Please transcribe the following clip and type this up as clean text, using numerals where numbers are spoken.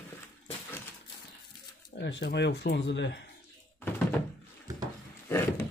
Așa mai iau frunzele.